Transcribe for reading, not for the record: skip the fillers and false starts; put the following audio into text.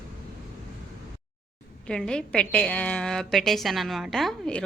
చూడండి, పెట్టేశాను అనమాట.